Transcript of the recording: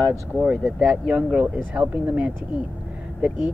God's glory, that that young girl is helping the man to eat, that each